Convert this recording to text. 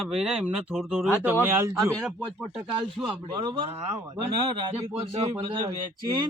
ભાઈ એમને થોડું થોડું હા, તો આ તમે આલજો. બેને 5-5% આલશું આપણે. બરોબર. હા, વાંધો જે અને રાજી 5, 10, ખુશી બધા 15 વેચી.